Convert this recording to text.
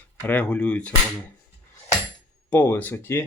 Регулюються вони по висоті.